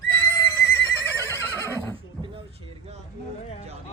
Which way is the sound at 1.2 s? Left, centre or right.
Centre.